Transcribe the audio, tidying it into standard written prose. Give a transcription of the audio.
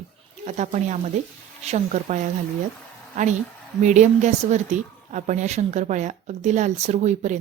आता आपण यामध्ये शंकरपाळ्या घालूयात आणि मीडियम गॅसवरती आपण या शंकरपाळ्या अगदी लालसर होईपर्यंत.